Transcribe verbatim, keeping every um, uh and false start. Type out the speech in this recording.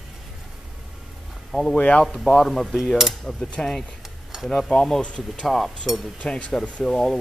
All the way out the bottom of the, uh, of the tank and up almost to the top. So the tank's gotta fill all the